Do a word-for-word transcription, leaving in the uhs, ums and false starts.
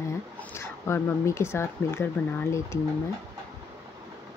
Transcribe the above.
है और मम्मी के साथ मिलकर बना लेती हूँ मैं।